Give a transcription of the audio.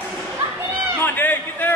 Come on, Dave, get there.